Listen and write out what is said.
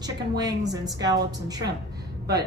Chicken wings and scallops and shrimp. But